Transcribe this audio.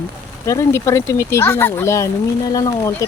Pero hindi pa rin tumitigil ang ulan. Humina lang ng konti.